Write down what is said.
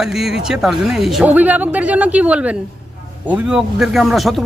দিয়ে দিচ্ছে, তার জন্য এই অভিভাবকদের জন্য কি বলবেন? অভিভাবকদেরকে আমরা সতর্ক।